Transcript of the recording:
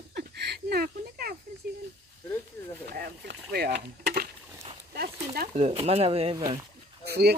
नाखौनो गाफ्रुजोबगोन। मा जाबाय?